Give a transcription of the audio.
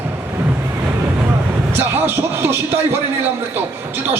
যাহা সত্য সেটাই হরি লীলামৃত, যেটা।